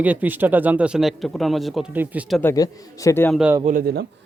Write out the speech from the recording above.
পৃষ্ঠাটা জানতে আসেন, একটা কোরআন মাজিদ কতটি পৃষ্ঠা থাকে সেটাই আমরা বলে দিলাম।